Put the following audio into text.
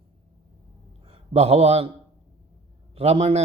Bhagavan Ramana.